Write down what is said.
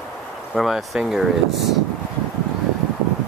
Where my finger is.